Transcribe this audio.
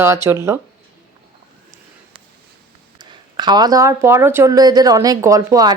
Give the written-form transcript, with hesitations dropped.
দাওয়া চললো। খাওয়া দাওয়ার পরও চললো এদের অনেক গল্প।